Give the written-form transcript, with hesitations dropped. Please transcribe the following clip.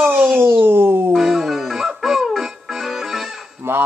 ま。